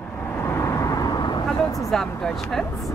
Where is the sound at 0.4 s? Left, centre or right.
Left.